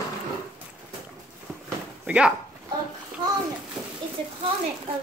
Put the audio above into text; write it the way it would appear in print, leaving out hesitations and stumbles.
We got? A comic. It's a comic of